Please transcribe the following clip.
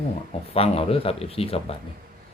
เอาฟังเอาเด้อครับ FC ครับบัดนี้